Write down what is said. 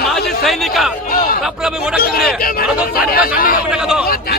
ಮಾಜಿ ಸೈನಿಕ ಪ್ರಪ್ರಭ ಓಡಾಕ್ತಿದ್ರಿ, ಅದು ಸಂತೋಷ.